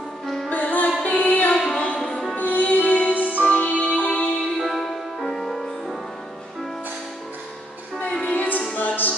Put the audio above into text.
Will I be among the busy? Maybe it's much.